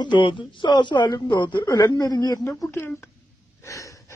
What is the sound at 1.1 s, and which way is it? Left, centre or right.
A man's voice, left.